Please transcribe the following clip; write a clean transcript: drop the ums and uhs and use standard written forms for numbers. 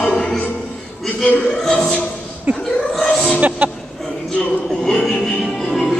With a ruff and a ruff and a.